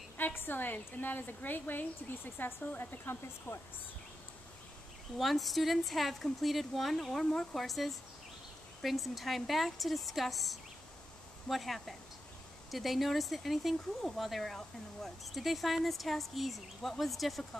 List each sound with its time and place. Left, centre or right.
0.2 s a woman's voice: left
3.5 s speech: left
5.2 s speech: centre